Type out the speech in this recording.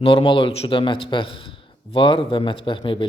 Normal ölçüdə mətbəx var və mətbəx mebeli.